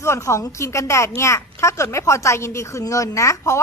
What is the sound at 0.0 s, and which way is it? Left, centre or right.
A woman's voice, left.